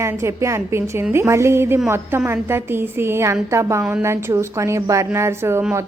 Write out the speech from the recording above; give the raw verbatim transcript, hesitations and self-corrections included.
అని చెప్పి అనిపించింది. మళ్ళీ ఇది మొత్తం అంతా తీసి అంతా బాగుందని చూసుకొని బర్నర్స్ మొత్తం.